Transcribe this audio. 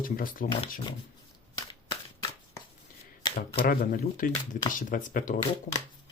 Потім розтлумачимо. Так, порада на лютий 2025 року.